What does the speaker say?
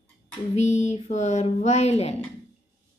V for violin.